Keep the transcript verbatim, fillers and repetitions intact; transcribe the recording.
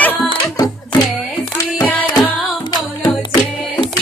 जय सिया राम बोलो जय।